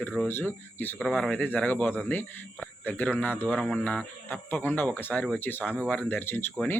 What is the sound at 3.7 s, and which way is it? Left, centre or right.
Speech, left.